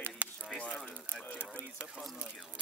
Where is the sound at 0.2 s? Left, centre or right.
Right.